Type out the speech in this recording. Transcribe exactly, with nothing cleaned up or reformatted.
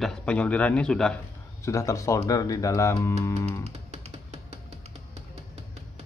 Penyoldiran ini sudah sudah tersolder di dalam.